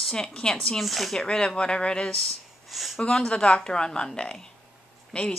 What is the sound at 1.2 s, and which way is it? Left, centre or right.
Speech, centre.